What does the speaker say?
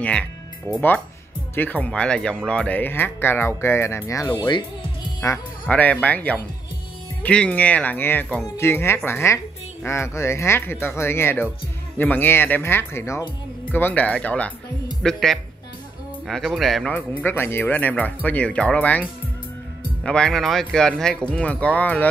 Nhạc của Bose chứ không phải là dòng loa để hát karaoke anh em nhé, lưu ý. Ở đây em bán dòng chuyên nghe là nghe, còn chuyên hát là hát. Có thể hát thì ta có thể nghe được, nhưng mà nghe đem hát thì nó cái vấn đề ở chỗ là đứt trép. Cái vấn đề em nói cũng rất là nhiều đó anh em rồi, có nhiều chỗ nó bán nó nói kênh thấy cũng có lớn.